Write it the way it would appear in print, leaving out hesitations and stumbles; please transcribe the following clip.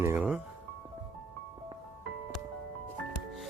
네요.